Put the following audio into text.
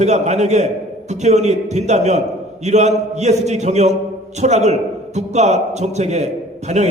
제가 만약에 국회의원이 된다면 이러한 ESG 경영 철학을 국가 정책에 반영해.